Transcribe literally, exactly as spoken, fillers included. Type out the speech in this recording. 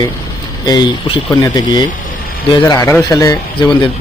এই প্রশিক্ষণ নিতে গিয়ে দুই হাজার আঠারো সালে জীবন।